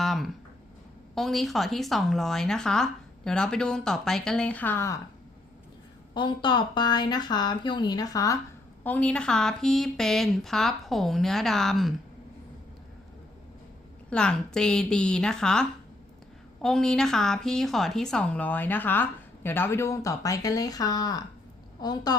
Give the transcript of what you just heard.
ม องค์นี้ขอที่ 200 นะคะ เดี๋ยวเราไปดูองค์ต่อไปกันเลยค่ะ องค์ต่อไปนะคะพี่องค์นี้นะคะ องค์นี้นะคะพี่เป็นพระผงเนื้อดำหลังเจดีนะคะ องค์นี้นะคะพี่ขอที่ 200 นะคะ เดี๋ยวเราไปดูองค์ต่อไปกันเลยค่ะ องค์ต่อ